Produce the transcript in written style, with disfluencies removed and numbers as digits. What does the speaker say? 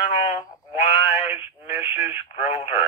Wise Mrs. Grover.